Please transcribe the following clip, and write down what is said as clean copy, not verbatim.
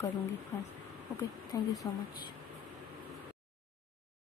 करूँगी friends. Okay, thank you so much.